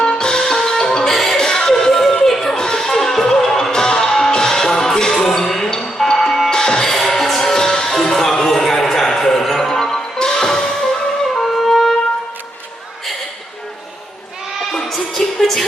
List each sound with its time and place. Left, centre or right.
0.0 s music: left; by 2.5 s centre
2.5 s music: left
11.4 s music: centre
14.7 s music: centre